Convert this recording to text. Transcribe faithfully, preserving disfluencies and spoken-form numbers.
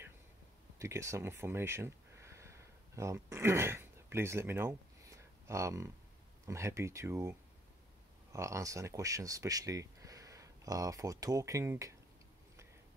To get some information, um, please let me know. Um, I'm happy to uh, answer any questions, especially uh, for torquing.